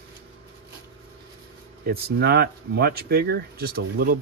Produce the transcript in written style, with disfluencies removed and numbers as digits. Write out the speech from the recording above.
It's not much bigger, just a little